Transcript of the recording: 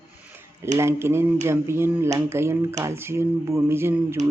లంకినిన్ జంపియున్ లంకయున్ కాల్చియున్ భూమిజున్.